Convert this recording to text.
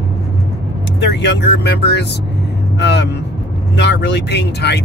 Their younger members not really paying tithe.